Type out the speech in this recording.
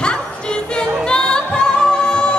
Past is in the past.